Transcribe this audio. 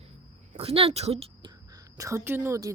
그냥 저준호지.